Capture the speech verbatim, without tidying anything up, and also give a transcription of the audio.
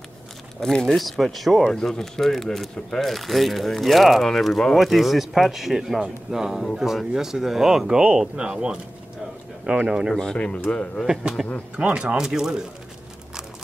I mean this, but sure. It doesn't say that it's a patch or They- anything yeah. on every box. does it? What is this patch shit, man? No, because yesterday. Oh, um, gold. No, one. Oh, no, never mind. That's the same as that, right? Mm-hmm. Come on, Tom, get with it.